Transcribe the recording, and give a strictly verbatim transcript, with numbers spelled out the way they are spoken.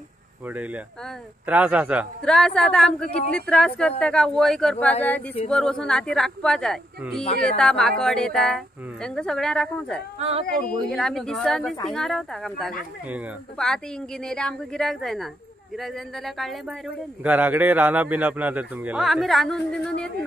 उडयल्या. हय. त्रास आसा. त्रास आतां आमकां कितले त्रास करता का वय करपा जाय, दिसभर वचून आती राखपा जाय, कीर येता, माकड येता, तांकां सगळ्यांक राखूंक जाय. मागीर आमी दिसान दीस थिंगा रावता कामता कडेन. हिंगा. आतां हिंगीन येयल्यार आमकां गिरायक जायना, गिरायक जायना जाल्यार काडले भायर उडयले. घरा कडेन रानां बिनाप ना तर तुमगेले? हय, आमी रांदून बिनून येत.